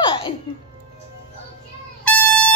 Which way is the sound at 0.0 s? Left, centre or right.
Centre.